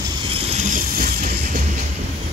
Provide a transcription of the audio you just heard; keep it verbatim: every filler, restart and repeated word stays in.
(no speech)